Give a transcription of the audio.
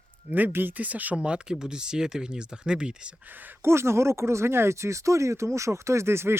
Не бійтеся, що матки будуть сіяти в гніздах. Не бійтеся. Кожного року розганяють цю історію, тому що хтось десь вийшов.